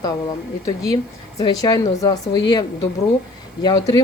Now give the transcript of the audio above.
Ставила. І тоді, звичайно, за своє добро я отримала.